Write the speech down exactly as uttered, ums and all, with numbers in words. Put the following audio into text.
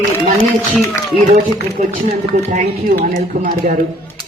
మన్నించి ఈ రోజు ఇక్కడికి వచ్చినందుకు thank you Anil Kumar గారు.